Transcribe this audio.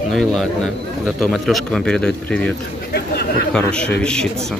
Ну и ладно. Зато матрешка вам передает привет. Вот хорошая вещица.